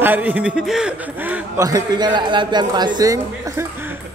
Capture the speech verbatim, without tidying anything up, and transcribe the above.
Hari ini waktunya latihan passing.